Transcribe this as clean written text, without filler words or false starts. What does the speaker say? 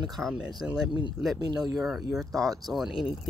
The comments and let me know your thoughts on anything.